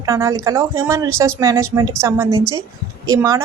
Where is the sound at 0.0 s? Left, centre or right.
Centre.